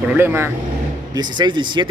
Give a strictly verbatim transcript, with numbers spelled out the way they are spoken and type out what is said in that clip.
Problema. dieciséis, diecisiete.